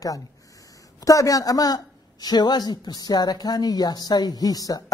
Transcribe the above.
کانی. قوتابیان، ئەمە شێوازی پرسیارەکانی یاسای هیسە.